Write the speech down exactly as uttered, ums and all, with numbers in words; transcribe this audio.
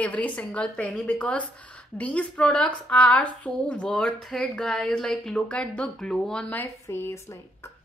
Every single penny, because these products are so worth it, guys. Like, look at the glow on my face. Like.